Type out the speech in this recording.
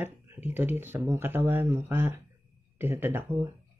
Dito sa buong katawan, mukha, tinatad ako.